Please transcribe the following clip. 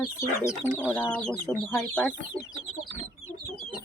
দেখুন, ওরা অবশ্য ভয় পাচ্ছে।